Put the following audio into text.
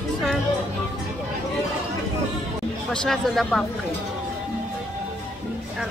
Пошла за добавкой.